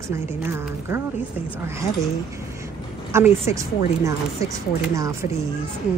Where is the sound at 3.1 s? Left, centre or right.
Centre.